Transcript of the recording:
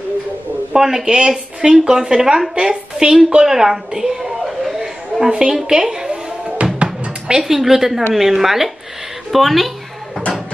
Pone que es sin conservantes, sin colorantes. Así que es sin gluten también, ¿vale? Pone.